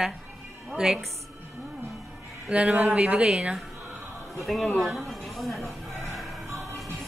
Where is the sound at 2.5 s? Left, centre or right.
Right.